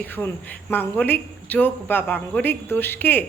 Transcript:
দেখুন, মাঙ্গলিক যোগ বা মাঙ্গলিক দোষকে।